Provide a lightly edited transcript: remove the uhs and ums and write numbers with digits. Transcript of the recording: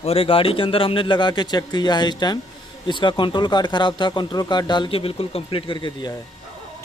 और ये गाड़ी के अंदर हमने लगा के चेक किया है इस टाइम, इसका कंट्रोल कार्ड ख़राब था, कंट्रोल कार्ड डाल के बिल्कुल कंप्लीट करके दिया है।